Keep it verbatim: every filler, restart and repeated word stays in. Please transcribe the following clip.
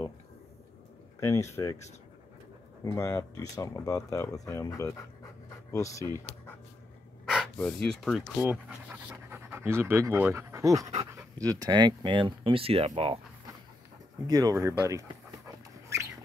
Penny's fixed. We might have to do something about that with him, but we'll see. But he's pretty cool. He's a big boy. Whew. He's a tank, man. Let me see that ball. You get over here, buddy.